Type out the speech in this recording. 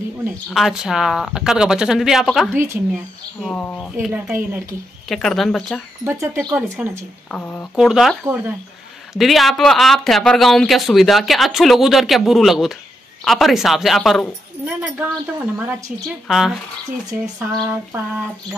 अच्छा, कद का बच्चा छन दीदी आपका? दुई छिन में, एक लड़का एक लड़की। क्या करदन बच्चा? बच्चा ते कॉलेज करना चाहिए। कोटद्वार? कोटद्वार। दीदी आप थे पर गांव में क्या सुविधा, क्या अच्छो लगुद और क्या बुरू लगुद अपर हिसाब से? अपर ना ना गांव तो हमारा अच्छी छे। हाँ। चीज है साग पात।